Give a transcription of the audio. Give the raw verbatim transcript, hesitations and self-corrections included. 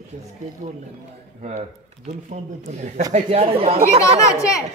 चस्के को लेना है। हाँ। जुल्फां दे थल्ले। यार। ये गाना अच्छा है।